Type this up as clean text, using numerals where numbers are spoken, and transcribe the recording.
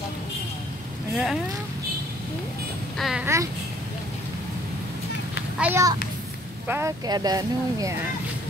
Ya. Ayo. Pakai ada anunya.